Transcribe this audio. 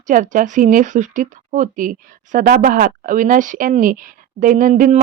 चर्चा सिनेसृष्टीत होती. सदाबहार अविनाश यांनी दैनंदिन.